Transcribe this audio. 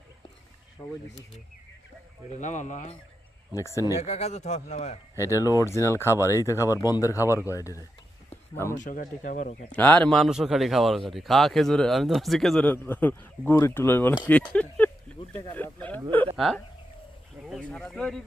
দেখছেন নি? এটা হলো অরিজিনাল খাবার, এই তো খাবার বন্ধের খাবার কয় এটা। আর মানুষও খাটি, খাবারও খাটি। খা খেজুরে, আমি তো ভাবছি খেজুরের গুড় একটু লইব নাকি। হ্যাঁ।